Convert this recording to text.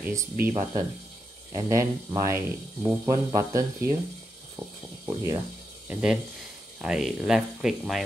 Is B button, and then my movement button here, put here, and then I left click my.